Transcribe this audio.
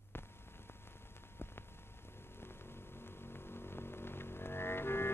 (no speech)